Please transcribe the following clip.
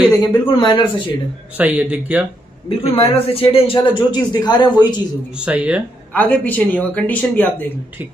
ये देखें, बिल्कुल माइनर से शेड है। सही है, दिख गया। बिल्कुल माइनर से शेड है। इंशाल्लाह जो चीज दिखा रहे हैं वही चीज होगी। सही है, आगे पीछे नहीं होगा। कंडीशन भी आप देख लें। ठीक।